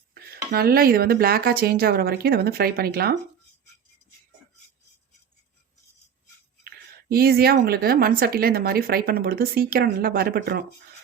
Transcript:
நல்லா இது வந்து பிளாக்காக சேஞ்ச் ஆகிற வரைக்கும் இதை வந்து ஃப்ரை பண்ணிக்கலாம். ஈஸியாக உங்களுக்கு மண் சட்டியில் இந்த மாதிரி ஃப்ரை பண்ணும்பொழுது சீக்கிரம் நல்லா வறுபட்டுரும்.